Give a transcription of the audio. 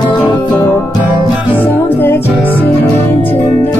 For song that you sing tonight.